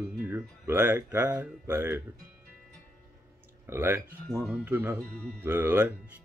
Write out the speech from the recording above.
Black tie affair. The last one to know, the last.